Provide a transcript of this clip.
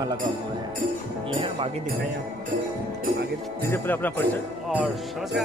लगा हुआ है। ये है, अब आगे दिखाएं आपको, आगे दीजिए पहले अपना परिचय। और नमस्कार।